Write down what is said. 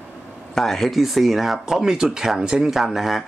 แต่ HTC นะครับก็มีจุดแข็งเช่นกันนะฮะ